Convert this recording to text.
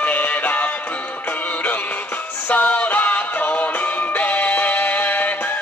ラプルルン空飛んで。